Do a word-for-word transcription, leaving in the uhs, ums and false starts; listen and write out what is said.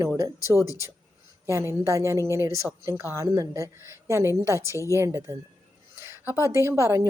ചോദിച്ചു, ഞാൻ എന്താ ഞാൻ ഇങ്ങനെ ഒരു സ്വപ്നം കാണുന്നുണ്ട്, ഞാൻ എന്താ ചെയ്യേണ്ടതെന്ന്. അപ്പോൾ അദ്ദേഹം പറഞ്ഞു.